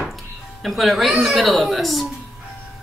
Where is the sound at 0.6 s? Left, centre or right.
Centre.